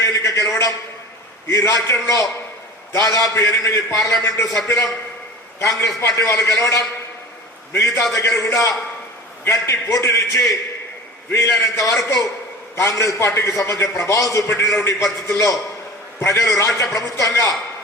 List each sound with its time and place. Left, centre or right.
0.0 s a sound: left
1.5 s a man's voice: left
3.3 s a man's voice: left